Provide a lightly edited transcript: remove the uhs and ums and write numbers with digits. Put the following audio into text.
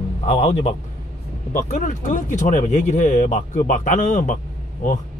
아버님 막 끊기 전에 막 얘기를 해. 막 나는 막.